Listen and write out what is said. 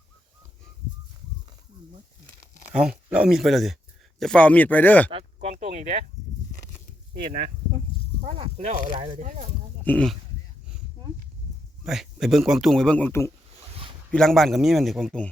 เอาแล้วเอามีดไปแล้วสิจะฝ่าเอามีดไปเด้อ ตัดกวางตุ้งอีกเด้ มีดนะ พอละ แล้วหลายเลยดิ อืมๆ ไปเบิ่งกวางตุ้งไปเบิ่งกวางตุ้ง อยู่หลังบ้านก็มีมันดิกวางตุ้ง